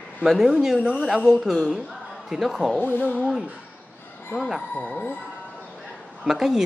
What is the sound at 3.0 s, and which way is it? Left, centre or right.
Speech, right.